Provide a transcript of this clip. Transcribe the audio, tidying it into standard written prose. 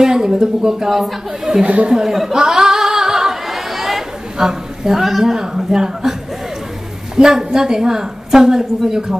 虽然你们都不够高，也不够漂亮啊，很漂亮，很漂亮。那等一下，范范的部分就考。